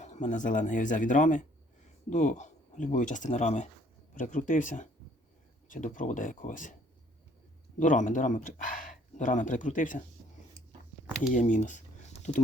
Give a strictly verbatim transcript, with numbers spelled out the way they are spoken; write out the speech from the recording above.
У мене зелений, я взяв від рами до любої частини рами прикрутився. Чи до провода якогось. До рами, до рами, при- до рами прикрутився. І є мінус. Тут у